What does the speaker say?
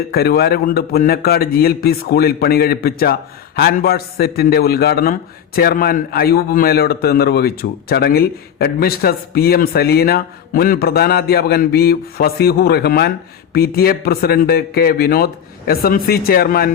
Karuvarakundu Punnakkad GLP സ്കൂളിൽ പണികഴിപ്പിച്ച hand wash സെറ്റിന്റെ ഉദ്ഘാടനം ചെയർമാൻ അയൂബ് മേലോടത്ത് നിർവഹിച്ചു. ചടങ്ങിൽ headmistress PM Saleena, മുൻ പ്രധാനാധ്യാപകൻ V Fasihu Rahman, PTA president K Vinod, SMC chairman.